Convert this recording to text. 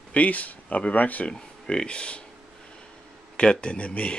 Peace. I'll be back soon. Peace. Get in me.